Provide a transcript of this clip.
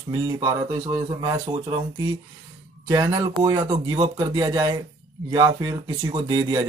मिल नहीं पा रहा। तो इस वजह से मैं सोच रहा हूँ कि चैनल को या तो गिव अप कर दिया जाए या फिर किसी को दे दिया जाए।